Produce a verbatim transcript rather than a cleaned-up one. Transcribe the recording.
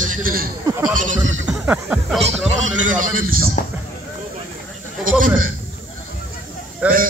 Kelen a b'a dɔn fɛn min don. Donc karaba minɛlen don, a bɛ misi. O kɔfɛ.